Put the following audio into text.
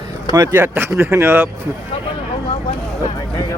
ห้อยเตี้ยจับอย่างเดียวครับ